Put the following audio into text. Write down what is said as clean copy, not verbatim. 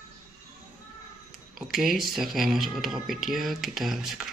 Oke, setelah kalian masuk ke Tokopedia, kita.